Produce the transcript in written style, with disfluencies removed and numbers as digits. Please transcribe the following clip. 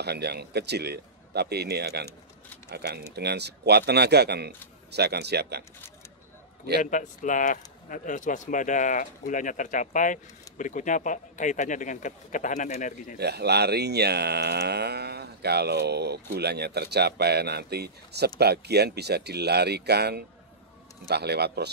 Lahan yang kecil ya, tapi ini akan dengan sekuat tenaga saya akan siapkan. Kemudian ya. Pak, setelah swasembada gulanya tercapai, berikutnya apa kaitannya dengan ketahanan energinya? Ya, larinya kalau gulanya tercapai nanti sebagian bisa dilarikan entah lewat proses.